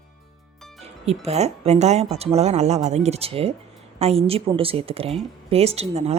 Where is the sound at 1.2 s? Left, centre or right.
Right.